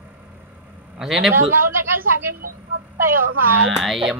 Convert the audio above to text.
Asline Bu. Oleh-oleh kan saking mumet yo, Mas. Nah, iya.